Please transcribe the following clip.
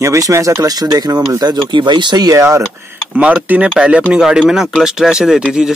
यहाँ पे इसमें ऐसा क्लस्टर देखने को मिलता है जो कि भाई सही है यार। मारुति ने पहले अपनी गाड़ी में ना क्लस्टर ऐसे देती थी।